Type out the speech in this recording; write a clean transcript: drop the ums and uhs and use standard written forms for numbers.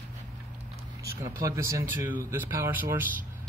Just gonna plug this into this power source.